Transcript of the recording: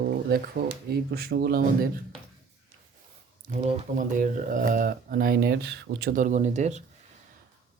দেখো, এই প্রশ্নগুলো আমাদের হলো তোমাদের নাইনের উচ্চতর গণিতের।